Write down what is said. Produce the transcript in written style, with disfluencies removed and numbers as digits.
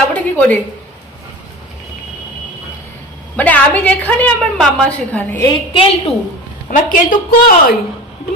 যাবোটা কি করে? মানে আমি যেখানে আমার মামা সেখানে। এই কেলটু, আমার কেলটু কই?